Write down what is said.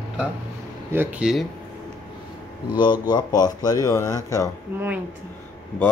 Tá? E aqui, logo após, clareou, né, Raquel? Muito.